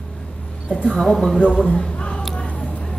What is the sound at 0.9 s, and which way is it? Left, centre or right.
Speech, centre.